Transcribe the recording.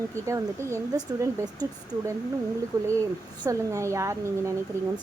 கிட்ட வந்துட்டு எந்த ஸ்டூடெண்ட் பெஸ்ட்டு ஸ்டூடெண்ட்னு உங்களுக்குள்ளேயே சொல்லுங்கள், யார் நீங்கள் நினைக்கிறீங்கன்னு.